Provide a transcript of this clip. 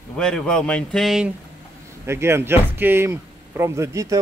Very well maintained. Again, just came from the detail.